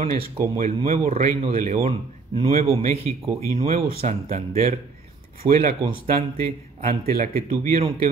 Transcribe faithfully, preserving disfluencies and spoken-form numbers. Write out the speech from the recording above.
Como el Nuevo Reino de León, Nuevo México y Nuevo Santander, fue la constante ante la que tuvieron que.